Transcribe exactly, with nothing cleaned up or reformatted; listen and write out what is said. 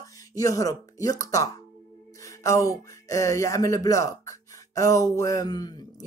يهرب، يقطع، أو يعمل block، أو.